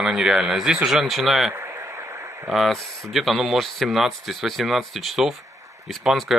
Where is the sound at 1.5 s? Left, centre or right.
Right.